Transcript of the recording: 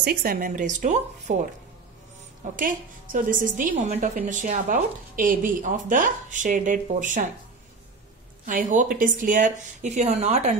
mm raised to 4. Okay, so this is the moment of inertia about AB of the shaded portion. I hope it is clear. If you have not